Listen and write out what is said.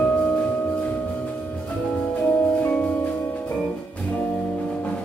(no speech)